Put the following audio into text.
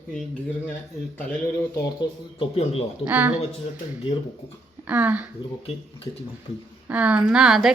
ഈ ഗിയർ ഇങ്ങനെ ഈ തലയിലൊരു തോർത്ത് തൊപ്പി ഉണ്ടല്ലോ, തൊപ്പി വെച്ചിട്ട് ഗിയർ പൊക്കും. ഗിയർ പൊക്കി കെട്ടി പൊക്കി. ആ, എന്നാ.